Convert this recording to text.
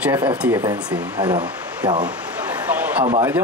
JFFT 嘅 fans 喺度有，係咪？因